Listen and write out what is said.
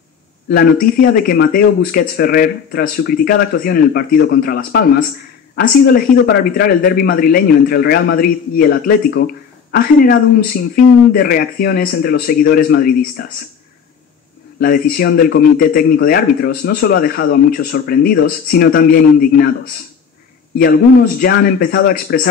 La noticia de que Mateo Busquets Ferrer, tras su criticada actuación en el partido contra Las Palmas, ha sido elegido para arbitrar el derbi madrileño entre el Real Madrid y el Atlético, ha generado un sinfín de reacciones entre los seguidores madridistas. La decisión del Comité Técnico de Árbitros no solo ha dejado a muchos sorprendidos, sino también indignados. Y algunos ya han empezado a expresar